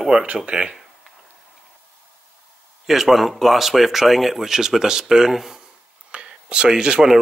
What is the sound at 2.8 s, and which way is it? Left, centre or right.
Speech, centre.